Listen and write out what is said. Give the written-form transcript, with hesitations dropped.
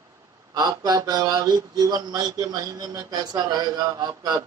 आपका वैवाहिक जीवन मई के महीने में कैसा रहेगा? आपका।